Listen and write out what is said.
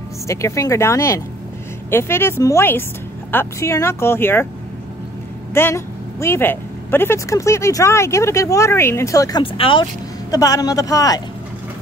Stick your finger down in. If it is moist up to your knuckle here, then leave it. But if it's completely dry, give it a good watering until it comes out the bottom of the pot.